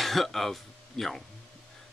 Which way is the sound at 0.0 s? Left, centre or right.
Centre.